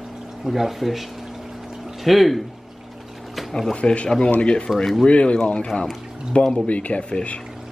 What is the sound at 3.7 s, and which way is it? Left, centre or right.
Speech, left.